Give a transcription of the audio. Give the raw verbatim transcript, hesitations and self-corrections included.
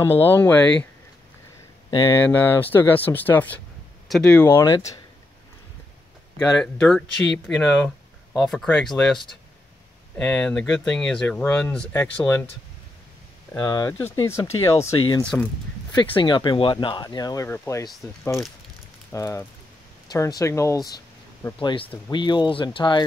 Come a long way, and I've uh, still got some stuff to do on it. Got it dirt cheap, you know, off of Craigslist. And the good thing is it runs excellent. Uh, just needs some T L C and some fixing up and whatnot. You know, we replaced the, both uh, turn signals, replaced the wheels and tires.